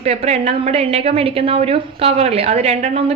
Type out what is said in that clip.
Paper, എണ്ണ, നമ്മുടെ എണ്ണയൊക്കെ മേടിക്കുന്ന ഒരു കവറല്ലേ, അത് രണ്ടെണ്ണം ഒന്ന്.